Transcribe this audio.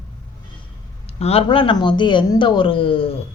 நார்மலாக நம்ம வந்து எந்த ஒரு